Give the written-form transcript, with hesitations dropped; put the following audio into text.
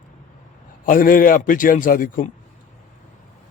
അതിനെതിരെ അപ്പീൽ ചെയ്യാൻ സാധിക്കും.